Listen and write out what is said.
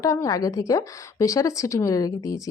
আমি আগে থেকে প্রেশারে সিটি মেরে রেখে দিয়েছি।